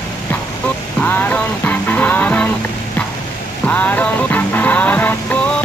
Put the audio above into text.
I don't.